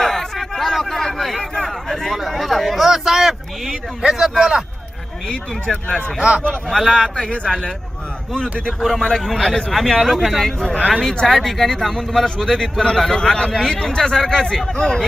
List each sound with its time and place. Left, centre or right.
0.0 s a sound: centre
4.1 s speech: centre
5.9 s speech: centre
6.1 s speech: centre
6.7 s speech: centre
8.8 s speech: centre
11.0 s speech: centre
11.3 s speech: centre